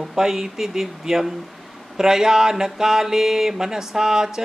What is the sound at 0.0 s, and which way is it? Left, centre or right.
Speech, centre.